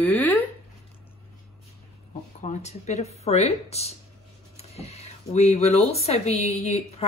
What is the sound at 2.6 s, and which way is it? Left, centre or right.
A woman's voice, centre.